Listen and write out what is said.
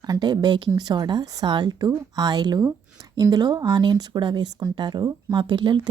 అంటే baking soda, salt, oil, ఇందులో onions కూడా వేసుకుంటారు. మా పిల్లలు.